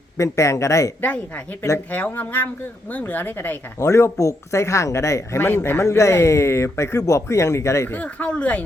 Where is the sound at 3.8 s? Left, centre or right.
Left.